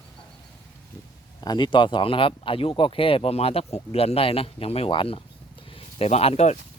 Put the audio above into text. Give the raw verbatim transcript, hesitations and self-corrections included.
อันนี้ต่อสองนะครับ อายุก็แค่ประมาณสักหกเดือนได้นะ ยังไม่หวานอะ แต่บางอันก็